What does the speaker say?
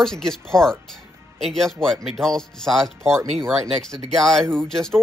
Person gets parked. And guess what? McDonald's decides to park me right next to the guy who just